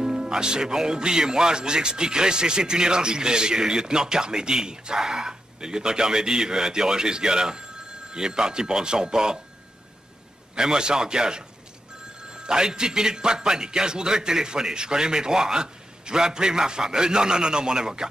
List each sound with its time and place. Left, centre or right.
0.0 s speech: right
10.5 s speech: right
12.4 s speech: right